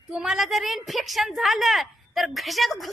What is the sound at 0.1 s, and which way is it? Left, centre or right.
A woman's voice, centre.